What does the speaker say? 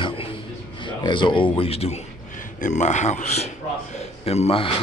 As I always do in my house. In my